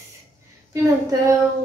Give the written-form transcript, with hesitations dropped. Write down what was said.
Pimentão.